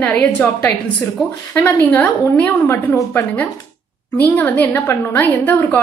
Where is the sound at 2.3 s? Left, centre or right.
Left.